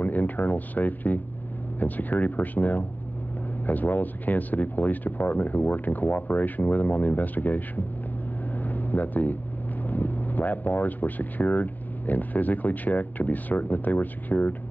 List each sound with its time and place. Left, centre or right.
0.0 s speech: left
8.6 s a sound: left
9.8 s speech: left